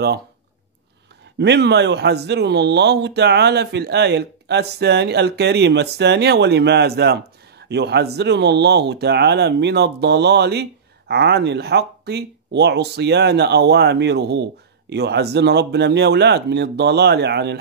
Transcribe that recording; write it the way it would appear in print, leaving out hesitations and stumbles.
مما يحذرنا الله تعالى في الآية الثانية الكريمة الثانية. ولماذا يحذرنا الله تعالى من الضلال عن الحق وعصيان أوامره؟ يحذرنا ربنا من يا أولاد؟ من الضلال عن.